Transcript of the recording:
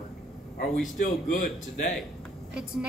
Are we still good today? Its